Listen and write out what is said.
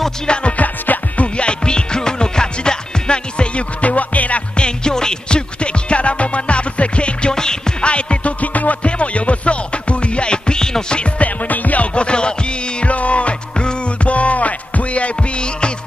どちらの勝ちか VIP クルーの勝ちだ。何せ行く手はえらく遠距離、宿敵からも学ぶぜ謙虚に。あえて時には手も汚そう。 VIP のシステムにようこそ。俺は黄色い Rude boy VIP is。